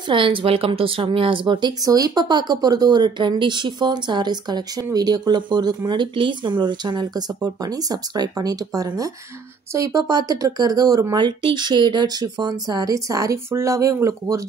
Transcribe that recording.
Friends, welcome to Ramya's Boutique. So இப்போ பார்க்க போகிறது ஒரு trendy chiffon sarees collection. வீடியோக்குள்ளே போகிறதுக்கு முன்னாடி ப்ளீஸ் நம்மளோட சேனலுக்கு சப்போர்ட் பண்ணி சப்ஸ்கிரைப் பண்ணிட்டு பாருங்கள். ஸோ இப்போ பார்த்துட்டு இருக்கிறது ஒரு multi shaded chiffon saree. Saree ஃபுல்லாகவே உங்களுக்கு ஒரு